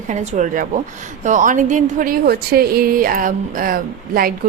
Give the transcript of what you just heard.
এখানে চলে যাব। তো অনেকদিন ধরেই হচ্ছে এই লাইটগুলো।